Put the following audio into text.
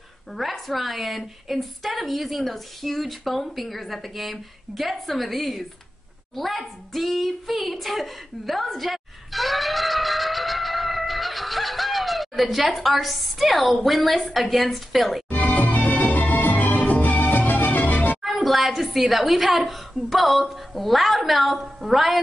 Rex Ryan, instead of using those huge foam fingers at the game, get some of these. Let's defeat those Jets. The Jets are still winless against Philly. I'm glad to see that we've had both loudmouth Ryan